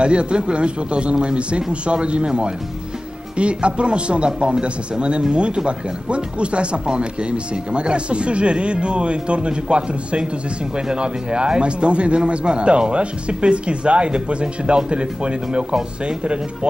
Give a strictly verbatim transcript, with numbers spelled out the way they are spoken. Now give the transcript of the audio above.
Daria tranquilamente para eu estar usando uma M cem com sobra de memória. E a promoção da Palm dessa semana é muito bacana. Quanto custa essa Palm aqui, a M cem, que é uma gracinha? Preço sugerido em torno de quatrocentos e cinquenta e nove reais. Mas estão vendendo mais barato. Então, eu acho que se pesquisar e depois a gente dá o telefone do meu call center, a gente pode